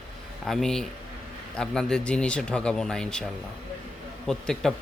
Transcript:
আমি আপনাদের জিনিসে ঠকাবো না ইনশাল্লাহ। প্রত্যেকটা।